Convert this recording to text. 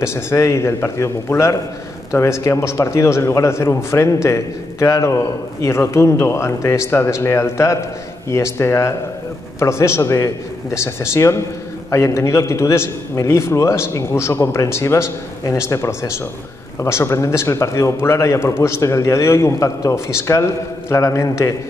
PSC y del Partido Popular, toda vez que ambos partidos, en lugar de hacer un frente claro y rotundo ante esta deslealtad y este proceso de secesión, hayan tenido actitudes melifluas, incluso comprensivas, en este proceso. Lo más sorprendente es que el Partido Popular haya propuesto en el día de hoy un pacto fiscal claramente